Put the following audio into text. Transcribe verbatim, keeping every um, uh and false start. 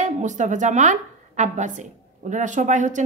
মুস্তাফা জামান আব্বাসী। ওনারা সবাই হচ্ছেন।